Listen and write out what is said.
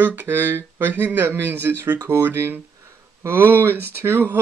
Okay, I think that means it's recording. Oh, it's too hot.